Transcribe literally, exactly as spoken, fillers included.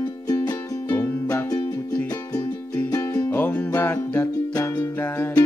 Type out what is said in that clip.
Ombak putih-putih, ombak datang dari.